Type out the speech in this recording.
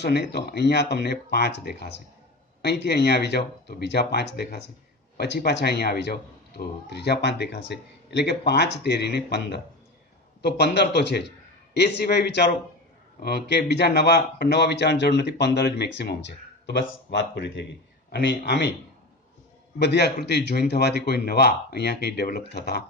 ને તો અહીંયા તમને 5 દેખાશે. અહીંથી અહીંયા આવી જાઓ તો બીજા 5 દેખાશે, પછી પાછા અહીંયા આવી જાઓ તો ત્રીજા 5 દેખાશે. એટલે કે 5 તેરીને 15, તો 15 તો છે જ. એ સિવાય વિચારો કે બીજા નવા નવા વિચારવાની જરૂર નથી, 15 જ મેક્સિમમ છે. તો બસ વાત પૂરી થઈ ગઈ. અને આમે બધી આકૃતિ જોઈન થવાથી કોઈ નવા અહીંયા કંઈ ડેવલપ થતા.